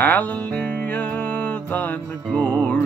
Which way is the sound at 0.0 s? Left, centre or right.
Left.